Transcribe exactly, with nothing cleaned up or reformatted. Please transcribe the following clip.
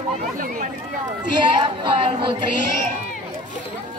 Siap, Tuan Putri.